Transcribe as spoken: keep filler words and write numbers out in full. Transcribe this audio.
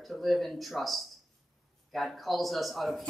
To live in trust. God calls us out of